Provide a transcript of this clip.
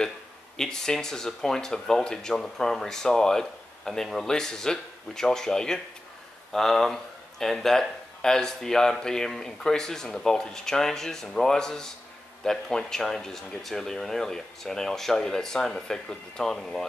That it senses a point of voltage on the primary side and then releases it, which I'll show you, and that as the RPM increases and the voltage changes and rises, that point changes and gets earlier and earlier. So now I'll show you that same effect with the timing light.